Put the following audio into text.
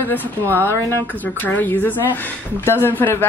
Desacomodada right now because Ricardo uses it, doesn't put it back.